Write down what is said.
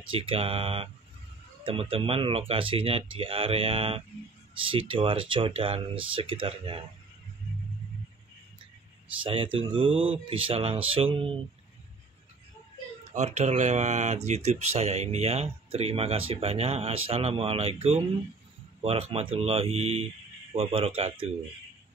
Jika teman-teman lokasinya di area Sidoarjo dan sekitarnya. Saya tunggu, bisa langsung order lewat YouTube saya ini ya. Terima kasih banyak. Assalamualaikum warahmatullahi wabarakatuh.